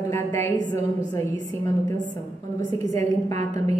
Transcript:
Durar 10 anos aí sem manutenção. Quando você quiser limpar também